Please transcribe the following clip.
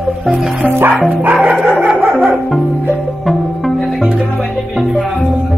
എനിക്ക് ഇച്ചിരി വലിയ പീസ് വേണമെന്ന് തോന്നുന്നു.